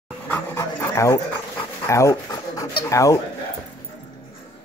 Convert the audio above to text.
Out. Out. Out.